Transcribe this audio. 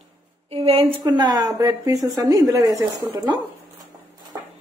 ఈ వేయించుకున్న bread pieces అన్ని ఇందులో వేసేసుకుంటున్నాం.